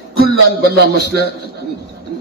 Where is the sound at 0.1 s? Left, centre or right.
Right.